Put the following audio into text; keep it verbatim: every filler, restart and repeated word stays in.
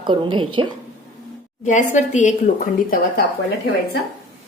करून घ्यायचे. गॅसवरती एक लोखंडी तवा तापवायला ठेवायचा.